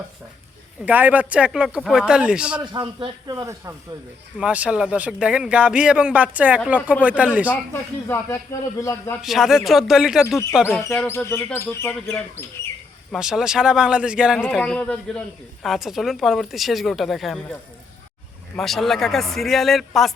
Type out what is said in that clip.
গায়ে বাচ্চা 1,45,000। একেবারে শান্ত, একেবারে শান্ত এই যে। মাশাল্লাহ, দর্শক দেখেন গাভী এবং বাচ্চা 1,45,000। জাতটা কি জাত, একেবারে বিলাক জাত। সাথে 14 লিটার দুধ পাবে। 13-14 লিটার দুধ পাবে গ্যারান্টি। মাশাল্লাহ, সারা বাংলাদেশ গ্যারান্টি থাকবে। বাংলাদেশ গ্যারান্টি। আচ্ছা চলুন পরবর্তী শেষ গরুটা দেখাই আমরা। ঠিক আছে। মাশাল্লাহ কাকা, সিরিয়ালের 5।